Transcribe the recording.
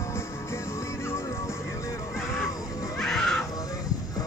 Can't leave you alone, you little.